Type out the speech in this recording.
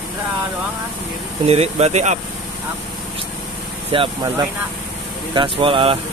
Indra doang ah, sendiri. Sendiri, berarti up. Up. Siap, mantap. Gaspol alah.